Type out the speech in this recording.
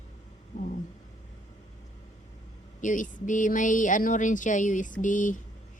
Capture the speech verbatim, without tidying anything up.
Oh. U S B, may ano rin siya, U S B.